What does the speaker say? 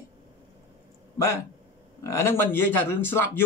បាទអាហ្នឹងមិននិយាយថារឿងស្លាប់យូរ។